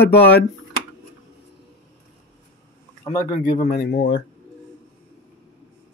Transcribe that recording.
Bud. I'm not going to give him any more.